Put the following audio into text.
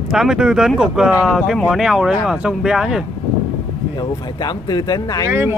84 tấn cục cái mỏ neo đấy mà sông bé nhỉ. Đâu phải 84 tấn anh.